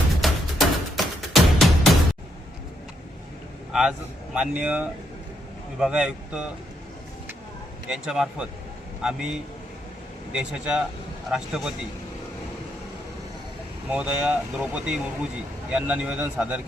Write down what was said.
आज मान्य विभागीय आयुक्त यांच्यामार्फत आम्ही देशाच्या राष्ट्रपती महोदया द्रौपदी मुर्मूजी यांना निवेदन सादर.